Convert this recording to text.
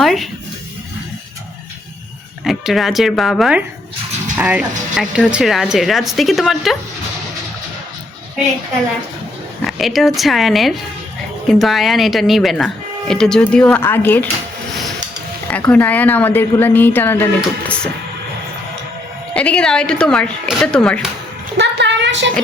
আর একটা রাজের বাবার, আর একটা হচ্ছে রাজের। রাজ, দেখি তোমারটা। Red colour. এটা হচ্ছে আয়ানের, কিন্তু আয়ান এটা নিবে না, এটা যদিও আগের। এখন আয়ান আমাদেরগুলা নিয়েই টানাটানি করতেছে। এদিকে দাও, এটা তোমার, এটা তোমার। বাবা, আমার সাথে।